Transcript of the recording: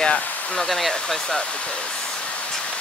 Yeah, I'm not gonna get a close up because.